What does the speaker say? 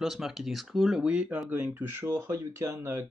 Marketing School, we are going to show how you can